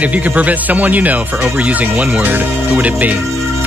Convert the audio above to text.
If you could prevent someone you know for overusing one word, who would it be?